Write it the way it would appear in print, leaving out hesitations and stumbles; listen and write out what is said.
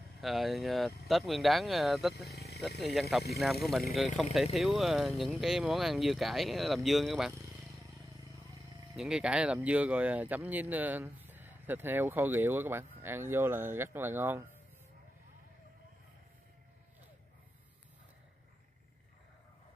Tết Nguyên Đán, Tết dân tộc Việt Nam của mình không thể thiếu những cái món ăn dưa cải làm dưa các bạn. Những cái cải làm dưa rồi chấm với thịt heo kho rượu các bạn, ăn vô là rất là ngon.